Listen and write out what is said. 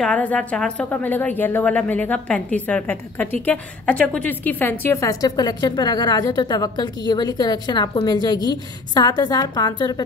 4400 का मिलेगा, येलो वाला मिलेगा 3500 रुपये तक का, ठीक है। अच्छा, कुछ इसकी फैंसी और फेस्टिव कलेक्शन पर अगर आ जाए तो तवक्कल की ये वाली कलेक्शन आपको मिल जाएगी 7500 रुपये।